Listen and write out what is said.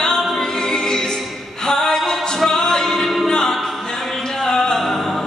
Boundaries, I will try to knock them down.